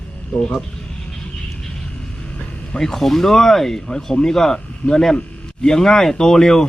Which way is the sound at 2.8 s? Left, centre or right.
Centre.